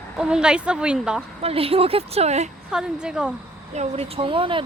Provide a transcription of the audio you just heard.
어, 뭔가 있어 보인다. 빨리 이거 캡처해. 사진 찍어. 야, 우리 정원에.